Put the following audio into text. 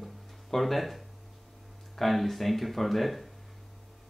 For that. Kindly thank you for that.